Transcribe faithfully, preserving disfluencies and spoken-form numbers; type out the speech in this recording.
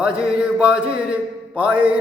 বাজির বাজির পায়ে।